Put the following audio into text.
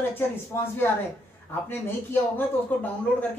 अच्छे रिस्पॉन्स भी आ रहे हैं। आपने नहीं किया होगा तो उसको डाउनलोड करके।